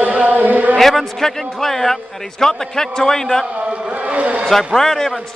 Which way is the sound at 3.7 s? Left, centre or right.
Right.